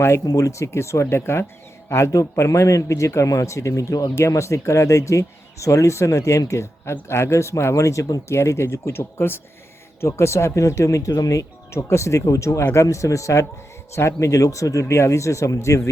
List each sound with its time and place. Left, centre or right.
0.3 s a man's voice: left